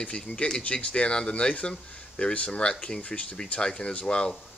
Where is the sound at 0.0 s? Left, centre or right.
Left.